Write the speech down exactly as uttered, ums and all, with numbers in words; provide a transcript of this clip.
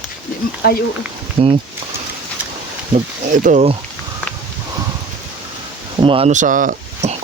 Ay, oo. Hmm. Nag, ito, oh. Umaano sa.